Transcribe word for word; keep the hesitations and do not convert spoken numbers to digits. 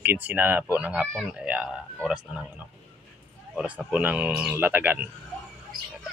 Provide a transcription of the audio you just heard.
Kinse na po ng hapon, ay uh, oras na ng ano, oras na po ng latagan.